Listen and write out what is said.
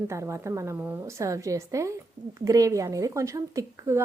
తర్వాత మనము సర్వ్ చేస్తే గ్రేవీ అనేది కొంచెం థిక్గా.